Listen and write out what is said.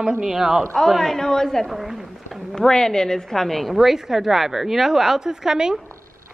Come with me and I'll explain it. All I know is that Brandon's coming. Brandon is coming, race car driver. You know who else is coming?